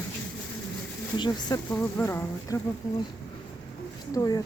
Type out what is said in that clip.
Вже все повибирала. Треба було в той.